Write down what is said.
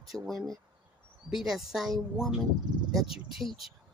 To women. Be that same woman that you teach.